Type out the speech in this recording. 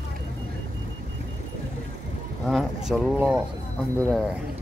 It's a lot under there.